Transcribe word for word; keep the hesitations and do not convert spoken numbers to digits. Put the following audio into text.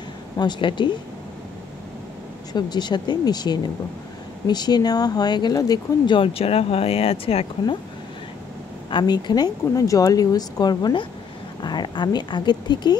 মশলাটি সবজির সাথে মিশিয়ে নেব। মিশিয়ে নেওয়া হয়ে গেল। দেখুন জলচড়া হয়ে আছে এখনও। আমি এখানে কোনো জল ইউজ করব না। আর আমি আগের থেকেই।